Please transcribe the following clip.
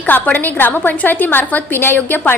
कापडणे ग्रामपंचायतीमार्फत पिण्यायोग्य पाणी.